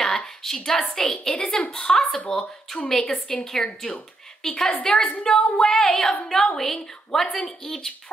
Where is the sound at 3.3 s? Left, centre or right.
Centre.